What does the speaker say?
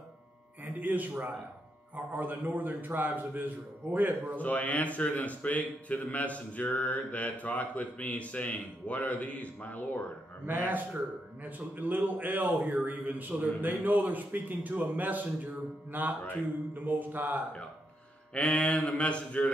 And Israel are the northern tribes of Israel. Go ahead, brother. So I answered and spake to the messenger that talked with me, saying, What are these, my Lord? Or master. And it's a little L here even, so they know they're speaking to a messenger, not to the Most High. Yeah. And the messenger